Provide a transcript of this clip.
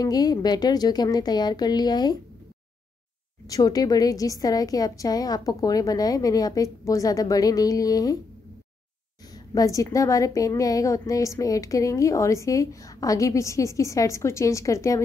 Batter जो कि हमने तैयार कर लिया है। छोटे बड़े जिस तरह के आप चाहें आप पकौड़े बनाएं। मैंने यहाँ पे बहुत ज़्यादा बड़े नहीं लिए हैं, बस जितना हमारे पैन में आएगा उतना इसमें ऐड करेंगे और इसे आगे पीछे इसकी साइड्स को चेंज करते हैं हम।